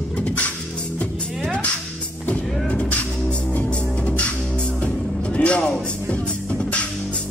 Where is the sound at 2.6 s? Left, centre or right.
Left.